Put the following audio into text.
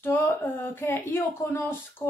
Che io conosco.